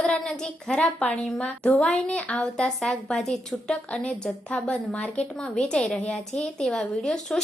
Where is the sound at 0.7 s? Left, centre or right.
Left; by 3.7 s centre.